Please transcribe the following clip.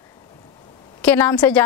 के नाम से।